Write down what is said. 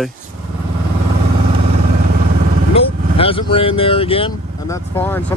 Nope, hasn't ran there again, and that's fine.